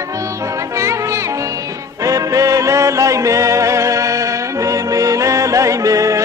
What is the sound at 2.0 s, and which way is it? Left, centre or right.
Music, right.